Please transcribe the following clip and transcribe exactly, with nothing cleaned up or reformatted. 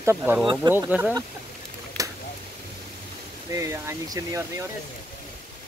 Tetep goblok geus. Nih yang anjing senior senior.